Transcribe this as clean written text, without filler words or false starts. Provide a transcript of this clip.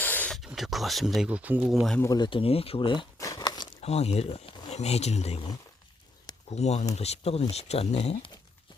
좀 될 것 같습니다. 이거 군고구마 해 먹으려 했더니 겨울에 상황이 애매해지는데, 이거 고구마 농사 쉽다고는 쉽지 않네.